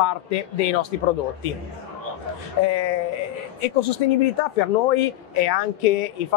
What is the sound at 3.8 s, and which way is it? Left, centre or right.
Speech, left.